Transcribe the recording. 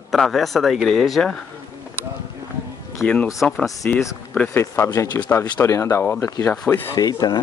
Travessa da Igreja, que no São Francisco, o prefeito Fábio Gentil está vistoriando a obra que já foi feita, né?